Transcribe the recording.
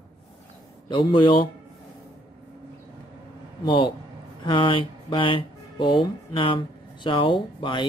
Đủ 10 ô. 1 2 3 4 5 6 7.